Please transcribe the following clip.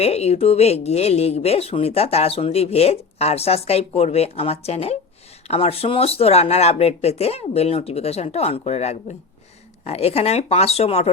ইউটিউবে গিয়ে লিখবে সুনিতা তারাসুন্দরী ভেজ, আর সাবস্ক্রাইব করবে আমার চ্যানেল। আমার সমস্ত রান্নার আপডেট পেতে বেল নোটিফিকেশানটা অন করে রাখবে। আর এখানে আমি 500 মটর।